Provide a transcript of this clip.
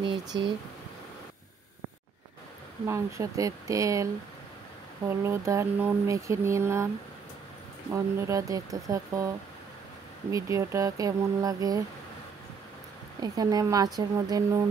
নিয়েছি। মাংসতে তেল, হলুদ আর নুন মেখে নিলাম। বন্ধুরা দেখতে থাকো ভিডিওটা কেমন লাগে। এখানে মাছের মধ্যে নুন।